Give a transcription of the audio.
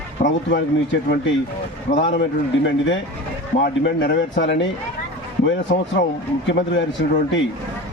ప్రభుత్వానికి మేము ఇచ్చేటువంటి ప్రధానమైనటువంటి డిమాండ్ ఇదే. మా డిమాండ్ నెరవేర్చాలని పోయిన సంవత్సరం ముఖ్యమంత్రి గారు ఇచ్చినటువంటి